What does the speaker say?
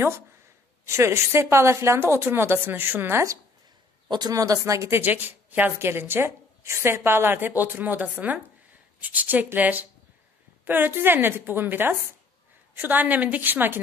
Yok. Şöyle şu sehpalar falan da oturma odasının şunlar. Oturma odasına gidecek yaz gelince. Şu sehpalar da hep oturma odasının. Şu çiçekler. Böyle düzenledik bugün biraz. Şu da annemin dikiş makinesi.